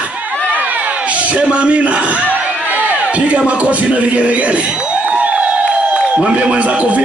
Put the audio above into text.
Sema amina. Piga makofi na vigelegele. Mwambie mwenzako.